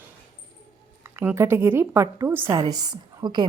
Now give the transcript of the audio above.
వెంకటగిరి పట్టు శారీస్. ఓకే.